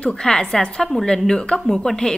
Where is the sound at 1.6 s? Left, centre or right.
Centre.